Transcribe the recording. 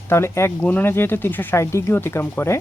তাহলে এক গুণনে যেহেতু 360 ডিগ্রি অতিক্রম করে,